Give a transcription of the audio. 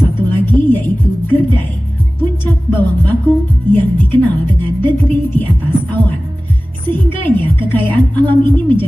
Satu lagi yaitu Gerdai, puncak Bawang Bakung yang dikenal dengan negeri di atas awan. Sehingganya kekayaan alam ini menjadi